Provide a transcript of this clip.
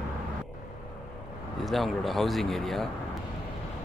இதுதான் அவங்களோட housing area.